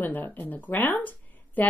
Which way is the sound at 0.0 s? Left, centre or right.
Left.